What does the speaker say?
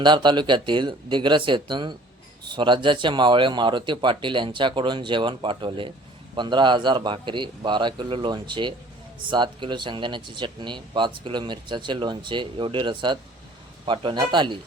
कंधार तालुक्यातील दिग्रस येथून स्वराज्याचे मावळे मारुती पाटील यांच्याकडून जेवण पाठवले. 15,000 भाकरी, 12 किलो लोणचे, 7 किलो शेंगदाण्याची चटणी, 5 किलो मिरच्याचे लोणचे एवढी रसद पाठवण्यात आली.